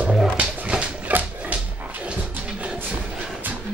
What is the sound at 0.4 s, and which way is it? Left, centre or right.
Dog, right.